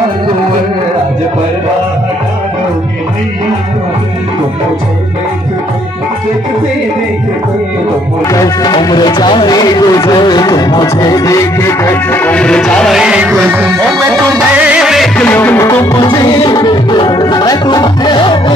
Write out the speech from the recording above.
आज पर्दा हटा दोगे भैया, तुम मुझे देखते देखते देखते तुम मुझे उम्र जाए गुजर, तुम मुझे देखते उम्र जाए गुजर, मैं तुम्हें देख लूं, तुम मुझे देख लो, मैं तुम्हें।